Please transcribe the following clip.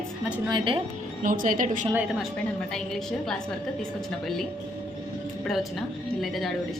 మా చిన్న అయితే నోట్స్ అయితే ట్యూషన్లో అయితే మర్చిపోయాను అనమాట. English class work తీసుకొచ్చిన పెళ్ళి ఇప్పుడే వచ్చిన ఇల్లు అయితే జాడు.